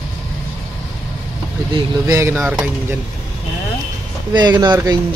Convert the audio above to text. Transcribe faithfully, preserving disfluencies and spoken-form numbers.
ये देख लो वैगनार का इंजन, वैगनार का इंजन।